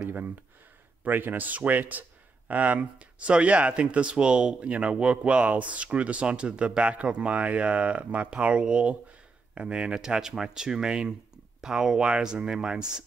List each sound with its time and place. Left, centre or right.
1.0 s speech: right; by 13.0 s centre